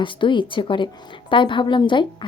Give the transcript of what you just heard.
আসতেও ইচ্ছে করে, তাই ভাবলাম যাই।